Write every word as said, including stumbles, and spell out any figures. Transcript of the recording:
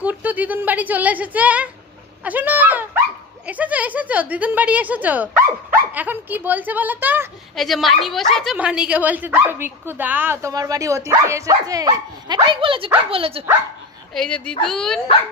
কুট্টু দিদুন বাড়ি চলে এসেছে। আসো না, এসেছো এসেছো দিদুন বাড়ি এসেছো। এখন কি বলছে বলো তো? এই যে মানি বসে আছে, মানিকে বলছে দুটো ভিক্ষু দাও, তোমার বাড়ি অতিথি এসেছে। হ্যাঁ ঠিক বলেছো, ঠিক বলেছো। এই যে দিদুন।